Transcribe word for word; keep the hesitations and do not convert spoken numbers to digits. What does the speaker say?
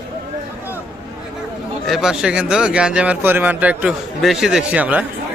এই পাশে কিন্তু গ্যাঞ্জামের পরিমাণটা একটু বেশি দেখছি আমরা।